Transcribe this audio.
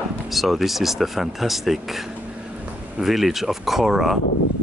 So this is the fantastic village of Chora.